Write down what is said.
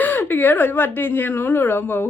တကယ်တော့ကျမတင်ချင်လွန်းလို့တော့မဟုတ်။